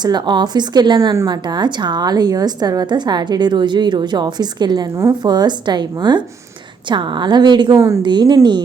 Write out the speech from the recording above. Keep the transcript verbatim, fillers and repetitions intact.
అసలు ఆఫీస్కి వెళ్ళాను అనమాట. చాలా ఇయర్స్ తర్వాత సాటర్డే రోజు ఈరోజు ఆఫీస్కి వెళ్ళాను ఫస్ట్ టైం. చాలా వేడిగా ఉంది. నేను.